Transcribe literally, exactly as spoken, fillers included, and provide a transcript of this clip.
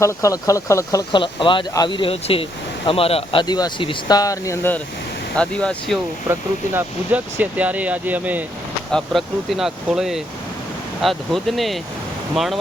ખળખળ ખળખળ ખળખળ અવાજ આવી રહ્યો છે. અમારા આદિવાસી વિસ્તારની અંદર આદિવાસીઓ પ્રકૃતિના પૂજક છે, ત્યારે આજે અમે આ પ્રકૃતિના ખોળે આ ધોધને માણવા.